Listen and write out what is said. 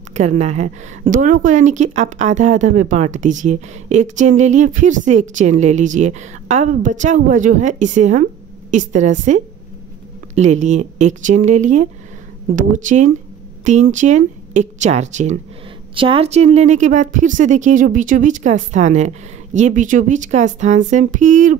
करना है। दोनों को यानी कि आप आधा आधा में बांट दीजिए। एक चेन ले लिए, फिर से एक चेन ले लीजिए। अब बचा हुआ जो है इसे हम इस तरह से ले लिए, एक चेन ले लिए, दो चेन, तीन चेन, एक चार चेन। चार चेन लेने के बाद फिर से देखिए जो बीचों बीच का स्थान है, ये बीचों बीच का स्थान से हम फिर